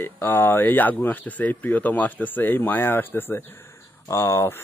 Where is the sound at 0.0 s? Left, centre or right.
Left.